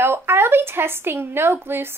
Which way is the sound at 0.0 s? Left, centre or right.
Right.